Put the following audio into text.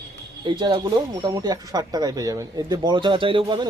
এই চারাগুলো মোটামুটি 160 টাকায় পেয়ে যাবেন। এর দিয়ে বড় চারা চাইলেও পাবেন।